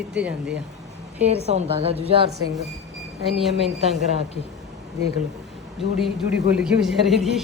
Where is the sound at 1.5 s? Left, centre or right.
Right.